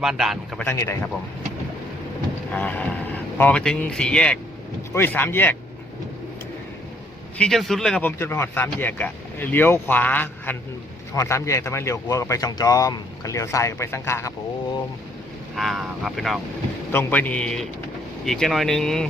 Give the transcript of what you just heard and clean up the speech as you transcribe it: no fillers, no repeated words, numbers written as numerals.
บ้านด่านก็ไปทางนี้ได้ครับผม พอไปถึงสี่แยกโอ้ยสามแยก ขี่จนสุดเลยครับผมจนไปหอดสามแยกอะเลี้ยวขวาหันหอดสามแยกทำไมเลี้ยวขวาก็ไปช่องจอมคันเลี้ยวซ้ายก็ไปสังขะครับผม ครับพี่น้องตรงไปนี่ อีกจะหน่อยหนึง